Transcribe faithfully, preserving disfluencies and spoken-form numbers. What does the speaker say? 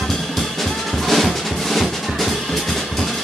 (no speech)